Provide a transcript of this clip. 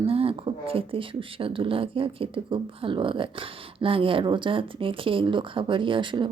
না, খুব খেতে সুস্বাদু লাগে আর খেতে খুব ভালো লাগে। আর রোজা রেখে এগুলো খাবারই আসলে।